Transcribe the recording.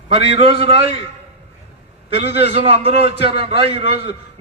మరి ఈరోజు రాయి, తెలుగుదేశంలో అందరూ వచ్చారని రాయి ఈరోజు.